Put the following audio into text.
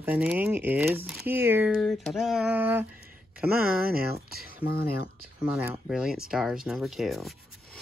Opening is here. Ta-da! Come on out. Come on out. Come on out. Brilliant Stars number 2.